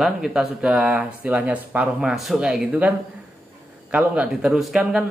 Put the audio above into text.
Kita sudah istilahnya separuh masuk kayak gitu kan, kalau nggak diteruskan kan.